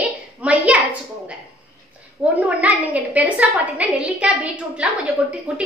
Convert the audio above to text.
மைய அரைச்சுக்கோங்க. ஒன்று ஒன்றா நீங்கள் பெருசாக பார்த்தீங்கன்னா நெல்லிக்காய் பீட்ரூட்லாம் கொஞ்சம் குட்டி குட்டி.